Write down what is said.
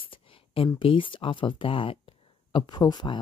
And based off of that, a profile.